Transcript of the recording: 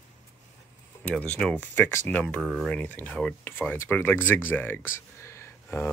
Yeah, there's no fixed number or anything how it divides, but it like zigzags.